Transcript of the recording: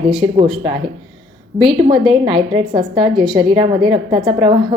फायदेशीर गोष्ट आहे. बीटमध्ये नायट्रेट्स असतात, जे शरीरामध्ये रक्ताचा प्रवाह.